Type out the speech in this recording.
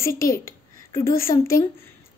Hesitate to do something.